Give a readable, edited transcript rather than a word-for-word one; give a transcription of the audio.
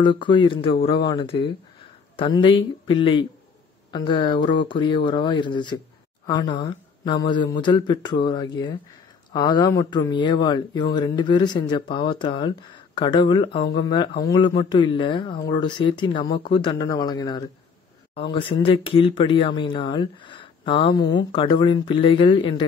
கடவுளுக்கும் இருந்த உறவானது தந்தை பிள்ளை அந்த உறவுக்குரிய உறவாக இருந்துச்சு. ஆனால் நமது முதல் பெற்றோராகிய ஆதாம் மற்றும் ஏவாள் இவங்க ரெண்டு பேரும் செஞ்ச பாவத்தால் கடவுள் அவங்களுக்கு மட்டும் இல்லை, அவங்களோட சேர்த்து நமக்கும் தண்டனை வழங்கினார். அவங்க செஞ்ச கீழ்ப்படியாமையினால் நாமும் கடவுளின் பிள்ளைகள் என்ற